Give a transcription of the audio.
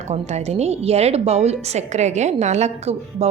ಮಾಡ್ಕೊತಾ ಇದ್ದೀನಿ. 2 bowl ಸಕ್ಕರೆಗೆ 4 bowl.